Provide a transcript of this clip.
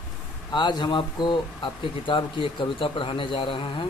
आज हम आपको आपके किताब की एक कविता पढ़ाने जा रहे हैं।